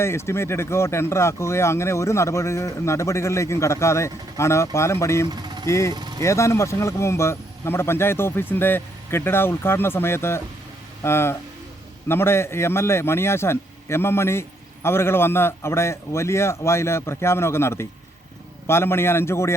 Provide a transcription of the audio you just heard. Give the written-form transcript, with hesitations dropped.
Estimate എടുക്കുകയോ tender ആക്കുകയോ അങ്ങനെ ഒരു നടപടികളിലേക്കും കടക്കാതെ ആണ് പാലം പണിയും. ഈ ഏതാനും വർഷങ്ങൾക്ക് മുമ്പ് നമ്മുടെ പഞ്ചായത്ത് ഓഫീസിന്റെ കെട്ടിട ഉദ്ഘാടന സമയത്ത് നമ്മുടെ MLA Maniyashan MM മണി അവരുകൾ വന്ന് അവിടെ വലിയ വായിൽ പ്രഖ്യാപനമൊക്കെ നടത്തി. പാലം പണിയാൻ 5 കോടി.